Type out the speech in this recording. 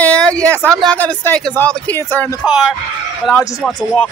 Yes, I'm not going to stay because all the kids are in the car, but I just want to walk.